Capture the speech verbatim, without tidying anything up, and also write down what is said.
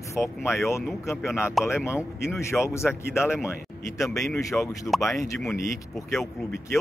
Foco maior no campeonato alemão e nos jogos aqui da Alemanha. E também nos jogos do Bayern de Munique, porque é o clube que eu